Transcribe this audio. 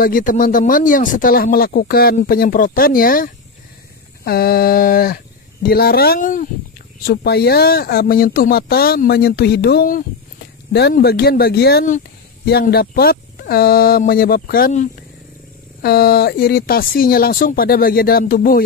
Bagi teman-teman yang setelah melakukan penyemprotan ya, dilarang supaya menyentuh mata, menyentuh hidung, dan bagian-bagian yang dapat menyebabkan iritasinya langsung pada bagian dalam tubuh.